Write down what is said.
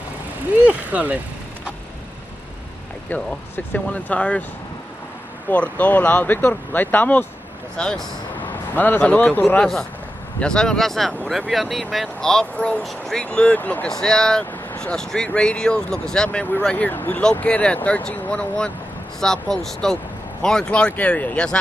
Híjole. Ahí quedó. 16 one tires. Por todos lados. Víctor, ahí estamos. Ya sabes. Para lo que Mándale saludos a tu ocupes. Raza. Ya saben, raza, whatever you need, man. Off-road, street look, lo que sea, street radios, lo que sea, man. We right here. We located at 13101 South Post Stoke, Horn Clark area. Ya saben.